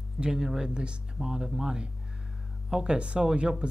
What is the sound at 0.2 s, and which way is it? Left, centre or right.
Speech, centre.